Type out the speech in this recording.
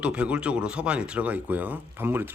또 배골 쪽으로 서반이 들어가 있고요. 반물이.